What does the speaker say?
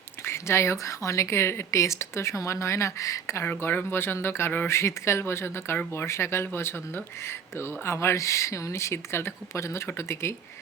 যাই হোক, অনেকের টেস্ট তো সমান হয় না, কারোর গরম পছন্দ, কারোর শীতকাল পছন্দ, কারোর বর্ষাকাল পছন্দ। তো আমার এমনি শীতকালটা খুব পছন্দ ছোটো থেকেই।